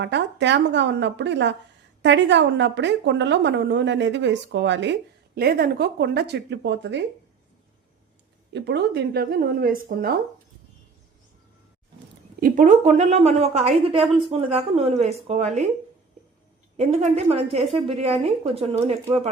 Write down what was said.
తేమగా ఉన్నప్పుడు, ఇలా తడిగా ఉన్నప్పుడే కుండలో మనం నూనె అనేది వేసుకోవాలి. లేదనుకో కుండ చిట్లిపోతుంది. ఇప్పుడు దీంట్లోకి నూనె వేసుకుందాం. ఇప్పుడు కుండలో మనం ఒక 5 టేబుల్ స్పూన్ల దాకా నూనె వేసుకోవాలి. ఎందుకంటే మనం చేసే బిర్యానీ కొంచెం నూనె ఎక్కువ.